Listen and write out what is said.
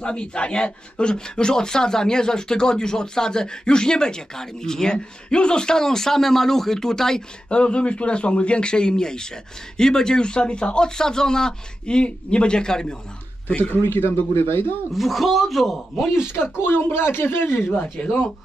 Samica, nie? Już odsadzam je, w tygodniu już odsadzę, już nie będzie karmić, nie? Już zostaną same maluchy tutaj, rozumiesz, które są większe i mniejsze. I będzie już samica odsadzona i nie będzie karmiona. To te króliki tam do góry wejdą? Wchodzą, oni wskakują, bracie, słyszysz, bracie, no.